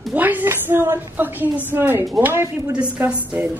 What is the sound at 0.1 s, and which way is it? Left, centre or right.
A woman's voice, right.